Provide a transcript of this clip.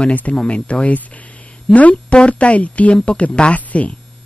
En este momento es, no importa el tiempo que pase.